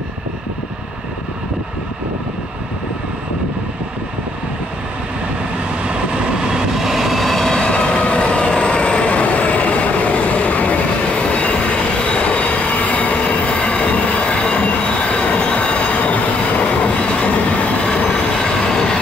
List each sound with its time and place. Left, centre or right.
5.9 s train: right; by 7.5 s centre
7.5 s vehicle: centre; by 14.2 s left
14.3 s train: left
18.0 s train: centre